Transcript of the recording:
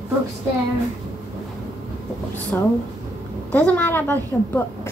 Books there. So, doesn't matter about your books.